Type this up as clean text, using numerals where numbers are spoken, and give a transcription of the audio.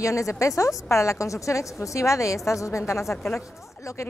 Millones de pesos para la construcción exclusiva de estas dos ventanas arqueológicas. Lo que